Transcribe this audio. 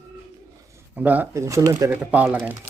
আমরা এই 16 এম্পিয়ারের একটা পাওয়ার লাগাই।